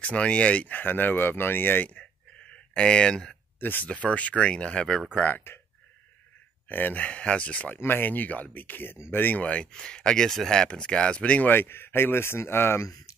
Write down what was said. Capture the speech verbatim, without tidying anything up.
ninety-eight, I know of ninety-eight. And this is the first screen I have ever cracked. And I was just like, man, you gotta be kidding. But anyway, I guess it happens, guys. But anyway, hey, listen, um,